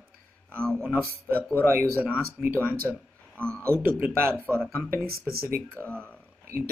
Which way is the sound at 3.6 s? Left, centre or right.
Right.